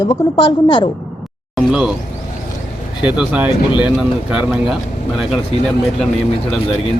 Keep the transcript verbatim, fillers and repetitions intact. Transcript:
యువకులు పాల్గొన్నారు. లో క్షేత్ర సహాయకులు లేనందు కారణంగా మరి అక్కడ సీనియర్ మేట్లను నియమించడం జరిగింది.